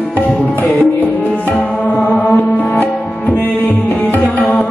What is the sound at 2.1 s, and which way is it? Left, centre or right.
Music, left.